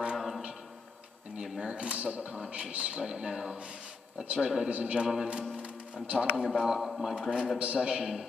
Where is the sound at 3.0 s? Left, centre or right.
Centre.